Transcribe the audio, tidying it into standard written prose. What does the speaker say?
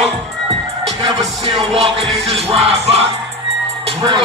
Never see them walking, they just ride by. Real.